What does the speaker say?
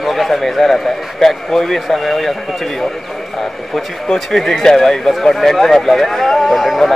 Focus हमेशा रहता है, कोई भी समय हो या कुछ भी हो, हाँ, तो कुछ भी दिख जाए भाई, बस कंटेंट से मतलब है, कंटेंट बना।